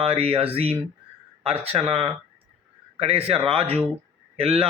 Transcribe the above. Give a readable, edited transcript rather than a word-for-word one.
ஆரி, அசீம், அர்ச்சனா, கடைசியாக ராஜு, எல்லா.